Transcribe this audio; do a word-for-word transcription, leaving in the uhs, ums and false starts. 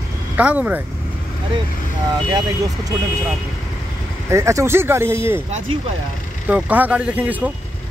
कहाँ घूम रहे हैं? अरे आ, गया था एक दोस्त को छोड़ने विश्रामपुर। अच्छा उसी की गाड़ी है ये? राजीव का यार। तो कहाँ गाड़ी रखेंगे इसको?